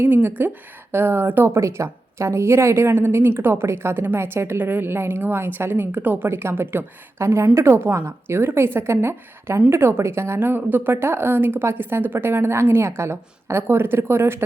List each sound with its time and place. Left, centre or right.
0.0 s a woman's voice: right
1.5 s a woman's voice: right
7.2 s a woman's voice: right
10.5 s a woman's voice: right